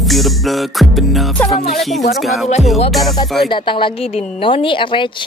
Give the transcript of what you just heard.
Feel the blood creeping up from the Assalamualaikum heathens. Got warahmatullahi will, got wabarakatuh. fight. Datang lagi di Noni Receh.